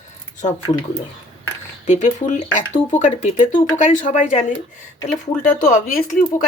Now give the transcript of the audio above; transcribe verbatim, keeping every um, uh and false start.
সব ফুলগুলো। পেঁপে ফুল এত উপকারী, পেঁপে তো উপকারী সবাই জানে, তাহলে ফুলটা তো অবভিয়াসলি উপকারী।